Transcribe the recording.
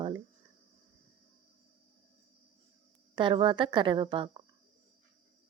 తర్వాత కరివేపాకు.